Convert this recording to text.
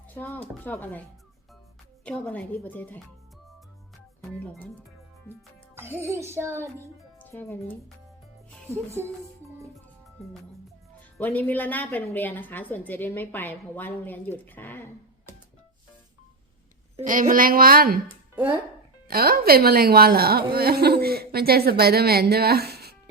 ชอบอะไร ชอบอะไรที่ประเทศไทย อันนี้ร้อน Sorry. ชอบอันนี้ มันร้อน วันนี้มิลาน่าไปโรงเรียนนะคะ ส่วนเจเดนไม่ไปเพราะว่าโรงเรียนหยุดค่ะ เอ้ยแมลงวัน เออเป็นแมลงวันเหรอ ไม่ใช่สไปเดอร์แมนใช่ไหม?